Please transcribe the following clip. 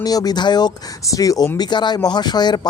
বিধায়ক শ্রী অম্বিকা রায় মহাশয়ের।